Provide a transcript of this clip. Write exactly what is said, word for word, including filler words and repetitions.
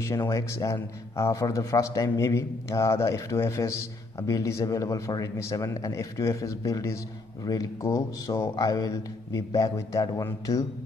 O X, and uh, for the first time maybe uh, the F two F S build is available for Redmi seven, and F two F S build is really cool, so I will be back with that one too.